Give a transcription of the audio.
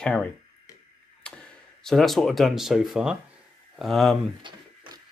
Carry. So that's what I've done so far.